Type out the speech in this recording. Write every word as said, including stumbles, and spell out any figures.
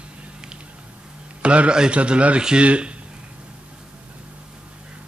Ular aytadilarki,